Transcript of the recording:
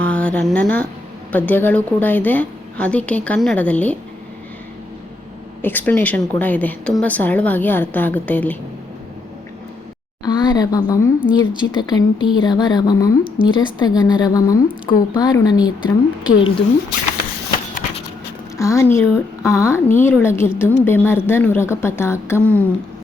ರನ್ನನ ಪದ್ಯಗಳು ಕೂಡ ಇದೆ, ಅದಕ್ಕೆ ಕನ್ನಡದಲ್ಲಿ ಎಕ್ಸ್ಪ್ಲನೇಷನ್ ಕೂಡ ಇದೆ. ತುಂಬ ಸರಳವಾಗಿ ಅರ್ಥ ಆಗುತ್ತೆ ಇಲ್ಲಿ. ಆರವವಂ ನಿರ್ಜಿತಕಂಠೀರವರವಮಂ ನಿರಸ್ತಘನರವಮಂ ಕೋಪಾರುಣನೇತ್ರಂ ಕೇಳ್ದುಂ ಆ ನೀರೊಳಗಿರ್ದುಂ ಬೆಮರ್ದನುರಗ ಪತಾಕಂ.